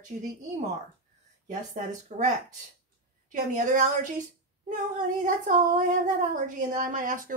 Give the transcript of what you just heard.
To the EMAR. Yes, that is correct. Do you have any other allergies? No, honey, that's all. I have that allergy. And then I might ask her,